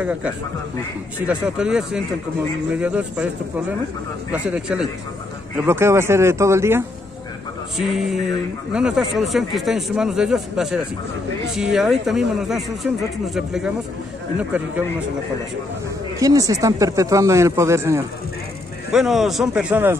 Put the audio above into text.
Haga caso. Si las autoridades entran como mediadores para estos problemas, va a ser excelente. ¿El bloqueo va a ser de todo el día? Si no nos da solución, que está en sus manos de ellos, va a ser así. Y si ahorita mismo nos dan solución, nosotros nos replegamos y no perjudicamos más a la población. ¿Quiénes están perpetuando en el poder, señor? Bueno, son personas.